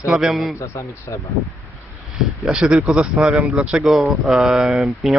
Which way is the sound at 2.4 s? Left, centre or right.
Centre.